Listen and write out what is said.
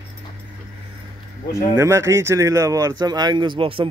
Nima qiyinchiliklar bor desam, angus boqsam.